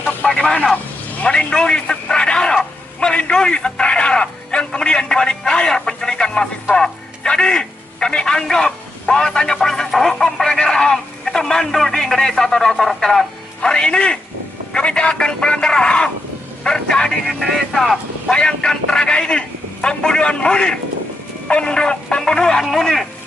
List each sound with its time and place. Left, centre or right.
0.3 s vehicle: centre
1.2 s a man's voice: centre
2.5 s a sound: centre
14.7 s a man's voice: left
17.3 s speech: centre
18.3 s a man's voice: centre